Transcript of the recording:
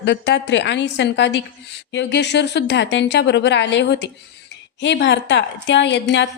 दत्तात्रय आणि सनकादिक योगेश्वर सुद्धा त्यांच्याबरोबर आले होते. हे भारता, त्या यज्ञात.